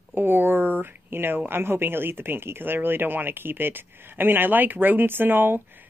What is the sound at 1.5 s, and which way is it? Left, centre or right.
Speech, right.